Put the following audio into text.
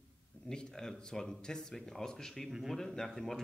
nicht zu Testzwecken ausgeschrieben wurde, nach dem Motto,